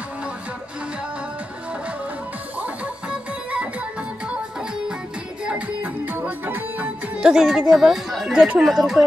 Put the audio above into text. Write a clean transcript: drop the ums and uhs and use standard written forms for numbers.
তো দিদিকে দিয়ে আবার জেঠুর মতন করে।